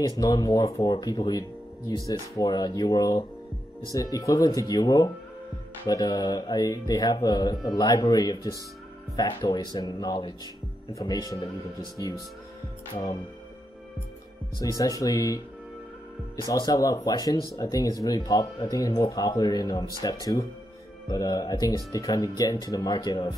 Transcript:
It's known more for people who use this for UWorld. It's equivalent to UWorld, but they have a library of just factoids and knowledge information that you can just use. So essentially, it's also have a lot of questions. I think it's really I think it's more popular in Step 2, but I think it's trying to get into the market of